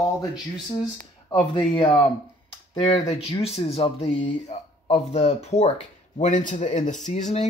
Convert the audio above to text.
All the juices of the pork went into the seasoning.